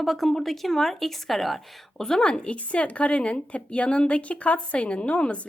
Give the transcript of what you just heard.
Bakın burada kim var? X kare var. O zaman x karenin yanındaki katsayının ne olması